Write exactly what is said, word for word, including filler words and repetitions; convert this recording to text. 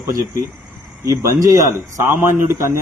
చెప్పి ఈ బంద్ చేయాలి. సామాన్యుడికి అన్యాయం.